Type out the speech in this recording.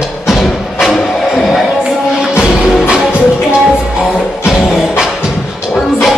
There's only two types of guys out there. Ones that